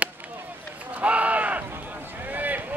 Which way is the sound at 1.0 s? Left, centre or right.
Centre.